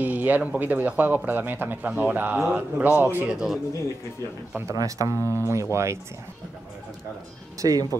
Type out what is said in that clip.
Y él un poquito de videojuegos, pero también está mezclando ahora vlogs y de todo. No tiene descripción, ¿eh? Los pantalones están muy guays, tío. La cámara es cara, ¿no? Sí, un poquito.